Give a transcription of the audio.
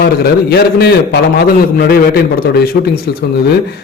இருக்கிறாரு. ஏற்கனவே பல மாதங்களுக்கு முன்னாடியே வேட்டையன் படத்தோடைய ஷூட்டிங் ஸ்டில்ஸ் வந்தது.